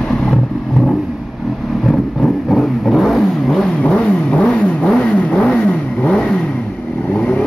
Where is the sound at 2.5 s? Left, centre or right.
Centre.